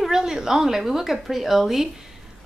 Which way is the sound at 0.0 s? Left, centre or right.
Centre.